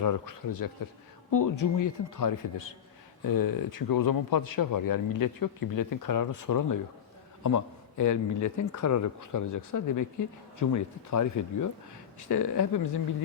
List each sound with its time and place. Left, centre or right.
0.0 s speech: left